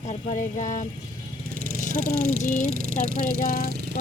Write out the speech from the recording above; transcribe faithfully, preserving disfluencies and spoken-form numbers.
তারপরে গা শতরঞ্জি, তারপরে গা।